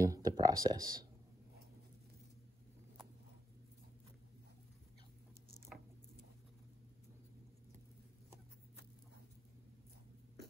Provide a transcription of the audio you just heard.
The process.